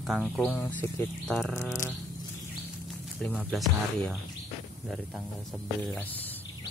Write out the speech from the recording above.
Kangkung sekitar 15 hari ya, dari tanggal 11.